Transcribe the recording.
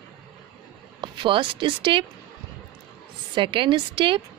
First step, second step.